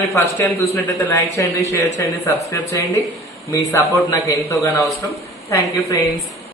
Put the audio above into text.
First time చూసినట్టయితే like చేయండి, share చేయండి, సబ్స్క్రైబ్ చేయండి. మీ సపోర్ట్ నాకు ఎంతోగానో అవసరం. Thank you friends.